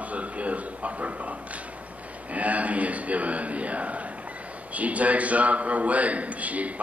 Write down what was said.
Opposite his upper bunk, and he is given the eye. She takes off her wig. She